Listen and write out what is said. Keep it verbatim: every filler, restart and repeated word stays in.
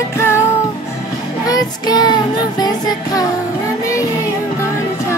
Let's get physical. I mean, body.